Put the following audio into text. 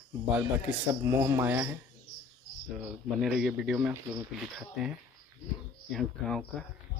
बाद बाकी सब मोह माया है। तो बने रहिए वीडियो में, आप लोगों को दिखाते हैं यहाँ गांव का।